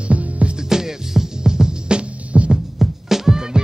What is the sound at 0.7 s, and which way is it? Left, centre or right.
Music, centre.